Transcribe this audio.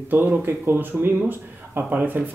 Todo lo que consumimos aparece el